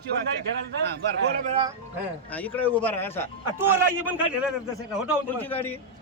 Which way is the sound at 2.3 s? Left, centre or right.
Centre.